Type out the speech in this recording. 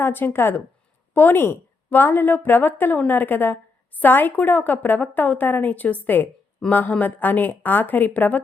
సాధ్యం కాదు. పోనీ వాళ్ళలో ప్రవక్తలు ఉన్నారు కదా, సాయి కూడా ఒక ప్రవక్త అవుతారని చూస్తే మహమ్మద్ అనే ఆఖరి ప్రవక్త.